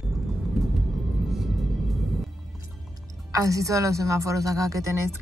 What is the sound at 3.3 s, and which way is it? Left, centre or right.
A woman's voice, centre.